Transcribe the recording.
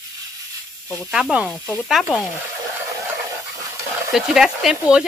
Fogo tá bom, fogo tá bom. Se eu tivesse tempo hoje,